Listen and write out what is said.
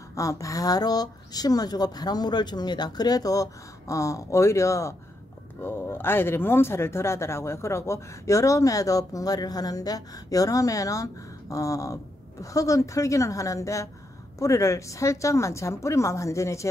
바로 심어주고 바로 물을 줍니다. 그래도 오히려 아이들이 몸살을 덜 하더라고요. 그리고 여름에도 분갈이를 하는데 여름에는 흙은 털기는 하는데 뿌리를 살짝만 잔뿌리만 완전히.